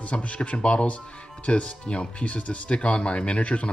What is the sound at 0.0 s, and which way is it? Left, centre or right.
Speech, left.